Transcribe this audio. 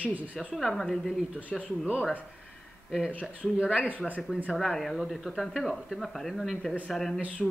Sia sull'arma del delitto, sia sull'ora, cioè sugli orari e sulla sequenza oraria, l'ho detto tante volte, ma pare non interessare a nessuno.